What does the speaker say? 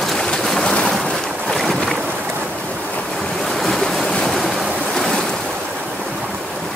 (no speech)